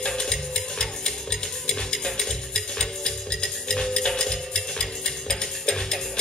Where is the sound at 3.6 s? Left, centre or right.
Left.